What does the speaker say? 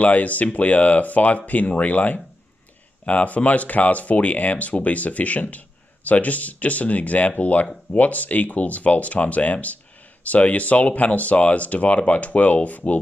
Relay is simply a 5-pin relay. For most cars, 40 amps will be sufficient. So just an example, like watts equals volts times amps. So your solar panel size divided by 12 will